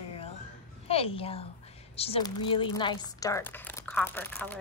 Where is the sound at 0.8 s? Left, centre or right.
Centre.